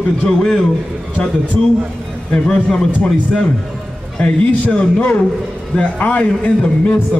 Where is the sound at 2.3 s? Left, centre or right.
Centre.